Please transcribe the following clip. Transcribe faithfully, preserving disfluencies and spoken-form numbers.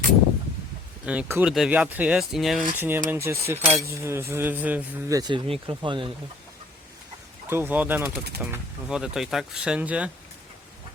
Kurde, wiatr jest i nie wiem, czy nie będzie słychać w, w, w, w wiecie, w mikrofonie, nie? Tu wodę, no to tam wodę to i tak wszędzie.